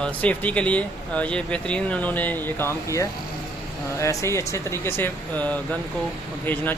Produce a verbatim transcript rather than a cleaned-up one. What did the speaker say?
Safety के लिए ये बेहतरीन उन्होंने ये काम किया है। ऐसे ही अच्छे तरीके से गन को भेजना।